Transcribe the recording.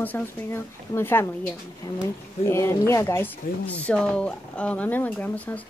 House right now. My family, yeah, my family. And yeah, guys. So I'm at my grandma's house.